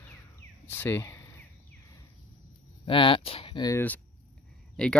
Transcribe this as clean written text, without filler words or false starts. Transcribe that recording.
Let's see. That is a